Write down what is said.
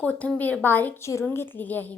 कोथिंबीर बारीक चिरून घेतलेली आहे.